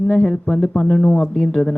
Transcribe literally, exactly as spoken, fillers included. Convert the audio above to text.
சின்ன ஹெல்ப் வந்து பண்ணணும் அப்படின்றது.